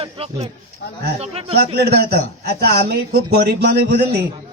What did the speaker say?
হ্যাঁ, চকলেট দেয় তো। আচ্ছা, আমি খুব গরিব মানুষ, বুঝেননি?